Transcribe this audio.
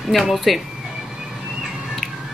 Yeah, we'll see.